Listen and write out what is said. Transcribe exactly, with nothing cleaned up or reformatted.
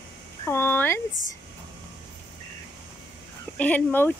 Pawns and Mochi.